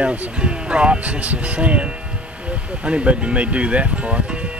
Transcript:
Down some rocks and some sand. Honey Baby may do that part.